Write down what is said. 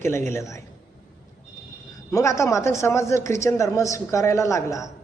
केला गेलेला आहे. मग आता मातंग समाज जर ख्रिश्चन धर्म स्वीकारायला लागला.